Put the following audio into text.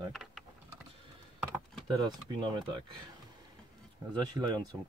Tak. Teraz wpinamy tak zasilającą.